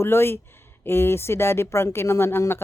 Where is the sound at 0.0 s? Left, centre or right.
Left.